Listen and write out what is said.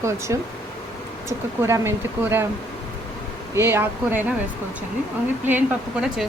వేసుకోవచ్చు. చుక్కకూర, మెంతికూర, ఏ ఆకుకూర అయినా వేసుకోవచ్చు అండి. ఓన్లీ ప్లేన్ పప్పు కూడా.